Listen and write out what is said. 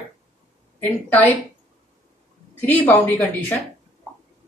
In type 3 boundary condition,